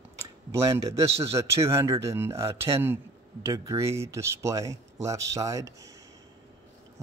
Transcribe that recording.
Blended. This is a 210 degree display, left side.